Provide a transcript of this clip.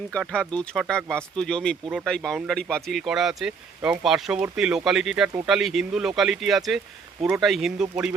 কাঠা 2 ছটাক বাস্তু জমি, পুরোটাই বাউন্ডারি পাঁচিল করা আছে এবং পার্শ্ববর্তী লোকালিটিটা টোটালি হিন্দু লোকালিটি আছে, পুরোটাই হিন্দু পরিবেশ।